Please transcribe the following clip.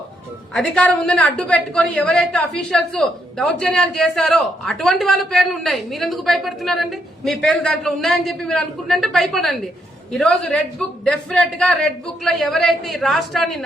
అధికారం ఉందని అడ్డు పెట్టుకొని ఎవరైతే అఫీషియల్స్ దౌర్జన్యాలు చేశారో అటువంటి వాళ్ళ పేర్లు ఉన్నాయి. మీరెందుకు భయపడుతున్నారండి? మీ పేర్లు దాంట్లో ఉన్నాయని చెప్పి మీరు అనుకుంటున్నారంటే భయపడండి. ఈ రోజు red book definite గా రెడ్ బుక్ లో ఎవరైతే ఈ రాష్ట్రాన్ని